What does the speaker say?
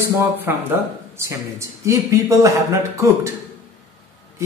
Smoke from the chimneys. If people have not cooked.